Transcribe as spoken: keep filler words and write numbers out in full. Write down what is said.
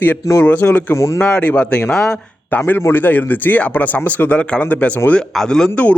எட்நூறு வருஷங்களுக்கு முன்னாடி பார்த்தீங்கன்னா தமிழ் மொழி தான் இருந்துச்சு. அப்புறம் சமஸ்கிருதத்தால் கலந்து பேசும்போது அதுலேருந்து.